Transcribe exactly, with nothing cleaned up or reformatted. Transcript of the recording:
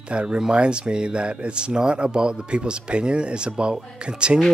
That reminds me that it's not about the people's opinion, it's about continuing.